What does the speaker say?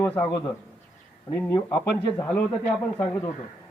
दिवस अगोदर आणि आपण जे झालं होतं ते आपण सांगत होतो.